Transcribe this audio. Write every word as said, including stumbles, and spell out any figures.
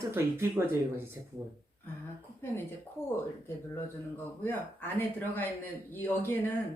더 입힐 거죠, 이거 이 제품을. 아, 코펜은 이제 코 이렇게 눌러주는 거고요. 안에 들어가 있는 이 여기에는.